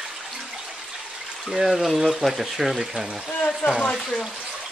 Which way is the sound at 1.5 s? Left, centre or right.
Centre.